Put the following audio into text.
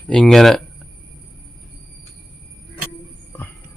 ഇങ്ങനെ.